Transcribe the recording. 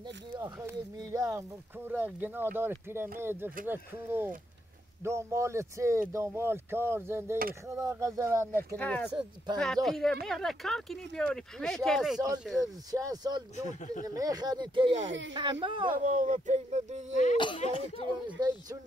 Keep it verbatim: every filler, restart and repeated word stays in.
نگی آخه می‌رم کوره گناه داره پیرمرد کورو دنبال چه دنبال کار زندگی خدا غضبم نکنه. پنجاه پیرمرد کار کنی بیاری. شصت سال شصت سال نمی‌خرین تیای. اما بابا پی مبیری یعنی پیرمرد چون.